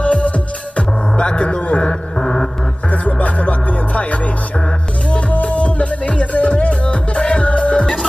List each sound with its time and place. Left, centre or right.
0.0 s music: left
2.9 s music: left
5.4 s music: left
7.2 s music: left
7.4 s music: left